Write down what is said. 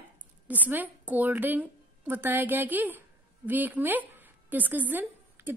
जिसमें cold drink बताया गया कि वीक में किस किस दिन।